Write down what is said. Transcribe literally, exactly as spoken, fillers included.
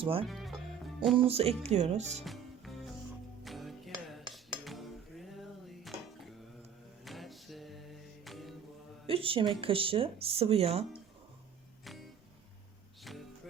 Var. Unumuzu ekliyoruz. üç yemek kaşığı sıvı yağ.